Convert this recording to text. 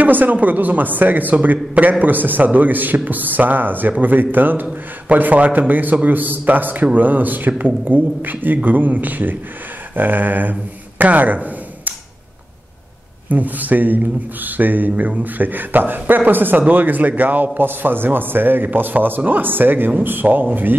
Por que você não produz uma série sobre pré-processadores tipo SAS? E aproveitando, pode falar também sobre os task runs tipo Gulp e Grunt. Cara, não sei, meu, não sei. Tá, pré-processadores, legal, posso fazer uma série, posso falar sobre, não uma série, um só, um vídeo.